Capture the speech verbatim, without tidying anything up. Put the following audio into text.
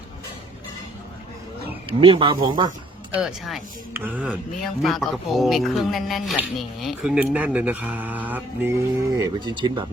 เมี่ยงปลากระพงป่ะ เออ ใช่ อ่า เมี่ยงปลากระพงมีเครื่องแน่น ๆ แบบนี้ เครื่องแน่นๆเลยนะครับ นี่เป็นชิ้นๆแบบ